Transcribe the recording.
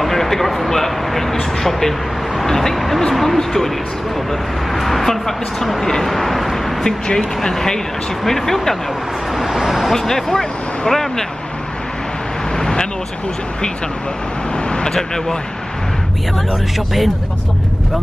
I'm going to pick her up from work, we're going to do some shopping, and I think Emma's mum's joining us as well. But fun fact, this tunnel here, I think Jake and Hayden actually made a film down there once. Wasn't there for it, but I am now. Emma also calls it the P tunnel, but I don't know why. We have a lot of shopping. We're on